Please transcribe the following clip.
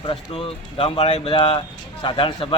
પ્રશ્નો ગામવાળાએ બધા સાધારણ સભા.